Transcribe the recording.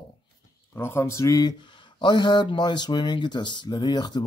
رقم 3، I had my swimming test، لدي اختبار.